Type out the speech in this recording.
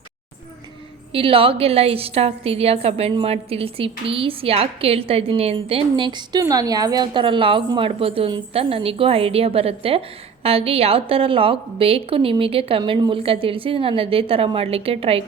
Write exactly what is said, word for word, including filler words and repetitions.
ಈ ಲಾಗ್ ಎಲ್ಲ ಇಷ್ಟ ಆಗ್ತಿದೆಯಾ ಕಮೆಂಟ್ ಮಾಡಿ ತಿಳಿಸಿ ಪ್ಲೀಸ್. ಯಾಕೆ ಕೇಳ್ತಾ ಇದ್ದೀನಿ ಅಂದರೆ, ನೆಕ್ಸ್ಟು ನಾನು ಯಾವ್ಯಾವ ಥರ ಲಾಗ್ ಮಾಡ್ಬೋದು ಅಂತ ನನಗೂ ಐಡಿಯಾ ಬರುತ್ತೆ. ಹಾಗೆ ಯಾವ ಥರ ಲಾಗ್ ಬೇಕು ನಿಮಗೆ ಕಮೆಂಟ್ ಮೂಲಕ ತಿಳಿಸಿ, ನಾನು ಅದೇ ಥರ ಮಾಡಲಿಕ್ಕೆ ಟ್ರೈ.